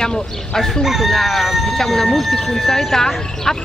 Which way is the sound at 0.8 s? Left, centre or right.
Centre.